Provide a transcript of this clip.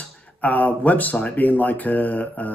Our website being like a